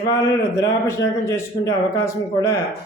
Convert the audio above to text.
శివాలయం రుద్రాభిషేకం చేసుకునే అవకాశం కూడా.